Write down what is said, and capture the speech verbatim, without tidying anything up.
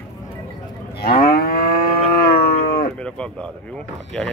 Tem mercadoria de primeira qualidade, viu? Aqui a gente